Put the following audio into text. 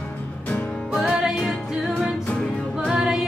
What are you doing to me? What are you